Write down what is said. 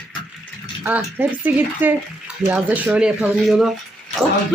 Ah, hepsi gitti. Biraz da şöyle yapalım yolu. Hop.